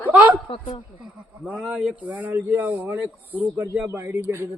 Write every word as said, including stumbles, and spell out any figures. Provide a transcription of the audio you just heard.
માં એક વેણ આલજે, આ હોણ એક પૂરું કરજે. આ બાયડી બેઠી.